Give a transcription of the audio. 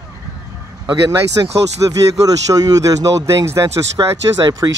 I'll get nice and close to the vehicle to show you there's no dings, dents, or scratches. I appreciate.